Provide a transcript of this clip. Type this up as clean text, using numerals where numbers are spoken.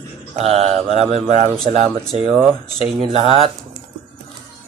Maraming maraming salamat sa iyo, sa inyong lahat.